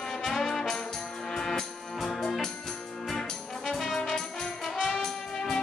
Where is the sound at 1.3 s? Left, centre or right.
Centre.